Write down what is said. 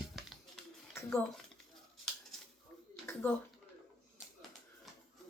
그거.